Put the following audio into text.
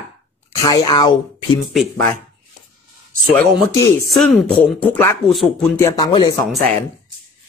ใครเอาพิมพ์ปิดไป สวยกว่าเมื่อกี้ซึ่งผงคุกลักปูสุกคุณเตรียมตังค์ไว้เลย200,000